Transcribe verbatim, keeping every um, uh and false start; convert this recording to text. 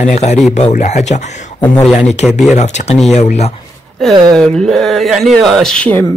يعني غريبة ولا حاجة، أمور يعني كبيرة تقنية ولا آه، يعني الشيء.